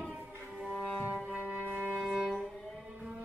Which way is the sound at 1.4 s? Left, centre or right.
Right.